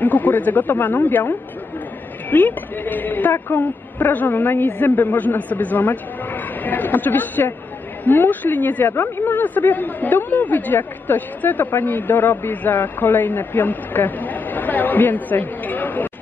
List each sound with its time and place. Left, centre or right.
0.0 s speech: left
3.3 s speech: left